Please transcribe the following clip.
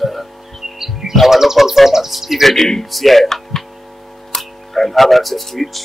Our local farmers, even in Siaya, can have access to it.